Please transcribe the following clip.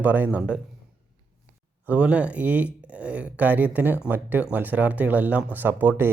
പറയുന്നുണ്ട്. അതുപോലെ ഈ കാര്യത്തിന് മറ്റ് മത്സരാർത്ഥികളെല്ലാം സപ്പോർട്ട്.